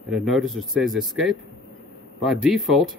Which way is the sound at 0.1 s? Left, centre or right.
Centre.